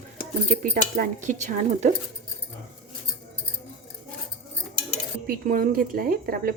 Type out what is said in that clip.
म्हणजे पीठ आपलं आणखी छान होतं. पीठ मळून घेतलं आहे, तर आपलं.